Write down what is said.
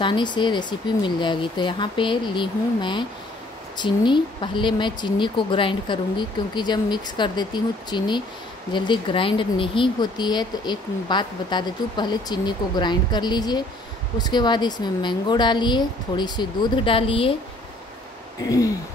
आसानी से रेसिपी मिल जाएगी। तो यहाँ पे ली हूँ मैं चीनी। पहले मैं चीनी को ग्राइंड करूँगी, क्योंकि जब मिक्स कर देती हूँ चीनी जल्दी ग्राइंड नहीं होती है। तो एक बात बता देती हूँ, पहले चीनी को ग्राइंड कर लीजिए, उसके बाद इसमें मैंगो डालिए, थोड़ी सी दूध डालिए।